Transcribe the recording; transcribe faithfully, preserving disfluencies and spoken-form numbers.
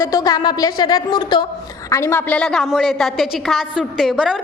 तो घाम आपल्या शरीरात मुरतो आणि मग आपल्याला घामोळे येतात, त्याची खाज सुटते, बरोबर.